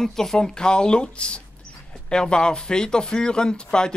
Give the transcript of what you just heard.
Von Karl Lutz. Er war federführend bei